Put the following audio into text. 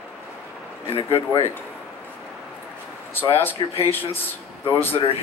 In a good way. So I ask your patience, those that are